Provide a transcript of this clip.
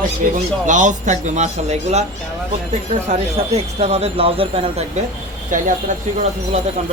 থাকবে এবং ব্লাউজ থাকবে মাশাআল্লাহ। এগুলা প্রত্যেকটা শাড়ির সাথে এক্সট্রা ভাবে ব্লাউজের প্যানেল থাকবে। চাইলে আপনারা থ্রি কোয়ার্টার ফুলাতে।